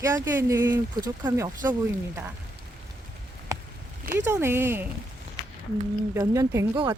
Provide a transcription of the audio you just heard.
하기에는 부족함이 없어 보입니다. 예전에 몇 년 된 것 같아요.